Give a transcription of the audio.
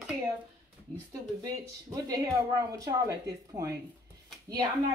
Tell you stupid bitch. What the hell wrong with y'all at this point? Yeah, I'm not.